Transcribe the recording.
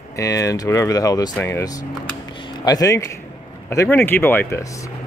And whatever the hell this thing is. I think we're going to keep it like this.